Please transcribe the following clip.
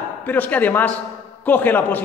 Pero es que además coge la posición.